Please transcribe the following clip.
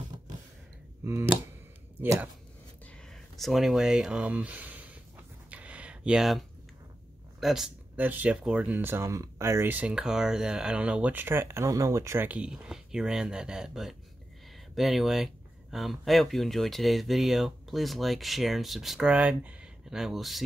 Yeah. So anyway, yeah, that's Jeff Gordon's iRacing car that I don't know what track he ran that at, but anyway, I hope you enjoyed today's video. Please like, share, and subscribe, and I will see.